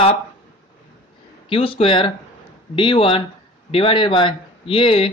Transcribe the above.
Q square D1 divided by A.